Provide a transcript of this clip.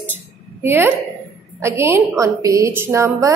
Here again on page number